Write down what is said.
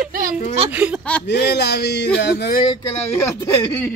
Vive la vida, no dejes que la vida te diga.